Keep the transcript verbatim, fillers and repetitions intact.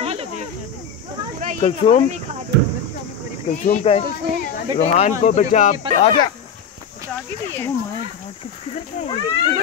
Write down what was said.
कुलसूम, कुलसूम का है। रोहान को बच्चा आप आ जा।